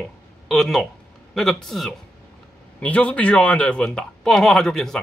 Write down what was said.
N 哦，那个字哦，你就是必须要按着 FN 打，不然的话它就变上。